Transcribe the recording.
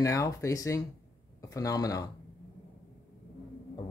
Now facing a phenomenon, a